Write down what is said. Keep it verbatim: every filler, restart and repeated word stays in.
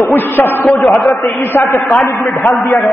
तो उस शख्स को जो हजरत ईसा के कालिब में ढाल दिया गया।